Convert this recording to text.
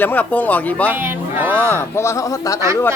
แล้วมันก็โป่งออกอีกบ่ แม่นค่ะ อ๋อ เพราะว่าเฮาตัดเอาหรือว่า